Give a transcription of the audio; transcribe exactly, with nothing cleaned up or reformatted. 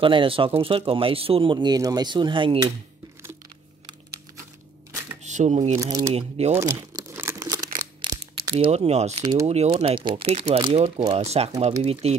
Con này là sò công suất của máy Sun một nghìn và máy Sun hai nghìn. Sun một nghìn, hai nghìn, diode này. Diode nhỏ xíu, diode này của kích và diode của sạc em pê pê tê.